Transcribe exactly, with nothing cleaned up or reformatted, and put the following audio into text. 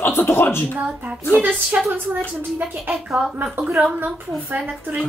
O co tu chodzi? No tak. Nie, to jest światłem słonecznym, czyli takie eko. Mam ogromną pufę, na której